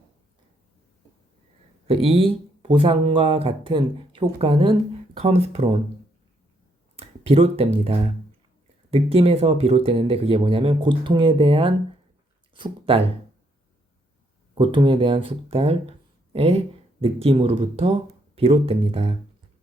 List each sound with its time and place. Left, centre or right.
1.9 s speech: right
6.9 s speech: right
14.6 s speech: centre